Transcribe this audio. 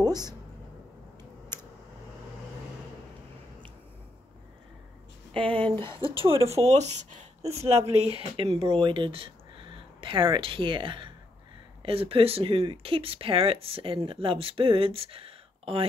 And the tour de force, this lovely embroidered parrot here. As a person who keeps parrots and loves birds, I